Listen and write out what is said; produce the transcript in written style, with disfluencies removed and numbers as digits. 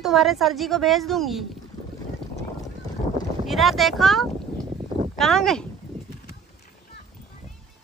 तुम्हारे सर जी को भेज दूंगी। इधर देखो, कहाँ गई?